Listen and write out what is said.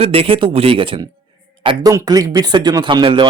দেখে তো বুঝেই গেছেন, একদম ক্লিক বিটসের জন্য থাম্বনেল দেওয়া।